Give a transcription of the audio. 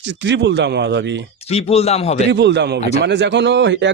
Triple দাম হওয়া যাবে। ট্রিপল দাম হবে। ট্রিপল দাম হবে। মানে যখন ও